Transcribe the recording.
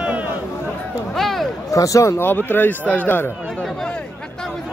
Koson Obid Rais tajdari.